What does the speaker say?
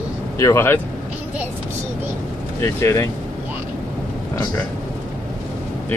You're what? I'm just kidding. You're kidding? Yeah. Okay.